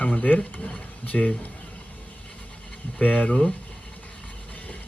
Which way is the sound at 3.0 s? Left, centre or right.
Left.